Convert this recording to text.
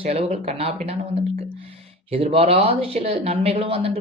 செலவுகள் கண்ணா பின்னான்னு வந்துட்டு இருக்கு. எதிர்பாராத சில நன்மைகளும் வந்துட்டு.